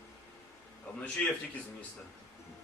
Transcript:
А вночі я втік із міста.